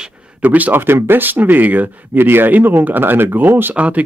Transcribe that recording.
Du bist auf dem besten Wege, mir die Erinnerung an eine großartige